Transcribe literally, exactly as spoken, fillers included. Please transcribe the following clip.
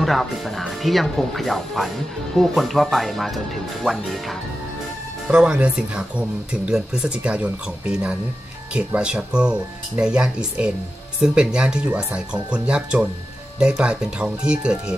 ราวปริศนาที่ยังคงเขย่าวขวัญผู้คนทั่วไปมาจนถึงทุกวันนี้ครับ ระหว่างเดือนสิงหาคมถึงเดือนพฤศจิกายนของปีนั้น เขตไวท์แชปเปิลในย่านอีสต์เอนด์ซึ่งเป็นย่านที่อยู่อาศัยของคนยากจน ได้กลายเป็นท้องที่เกิดเหตุ